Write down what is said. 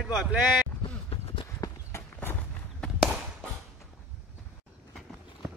Ball play.